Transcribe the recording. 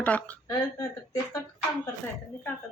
टाक. हं, तर तेच तर काम करताय, तर मी का.